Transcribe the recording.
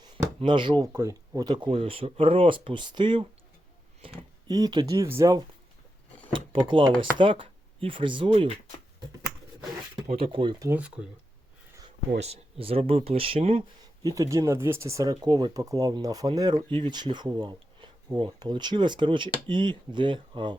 Ножовкою отакою ось розпустив. І тоді взяв, поклав ось так і фрезою, отакою плоскою. Ось, зробив площину і тоді на 240 поклав на фанеру і відшліфував. О, получилось, короче, ідеал.